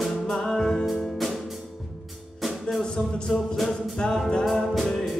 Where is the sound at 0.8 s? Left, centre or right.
Centre.